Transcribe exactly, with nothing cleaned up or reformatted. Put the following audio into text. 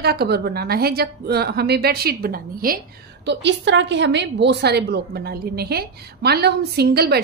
का कवर बनाना है या हमें बेडशीट बनानी है, तो इस तरह के हमें बहुत सारे ब्लॉक बना लेने हैं। मान लो हम सिंगल बेड।